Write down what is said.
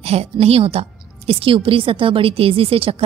है नहीं होता। इसकी ऊपरी सतह बड़ी तेजी से चक्कर।